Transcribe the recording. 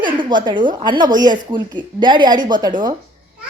ఎందుకు పోతాడు? అన్న పోయే స్కూల్కి, డాడీ ఆడికి పోతాడు.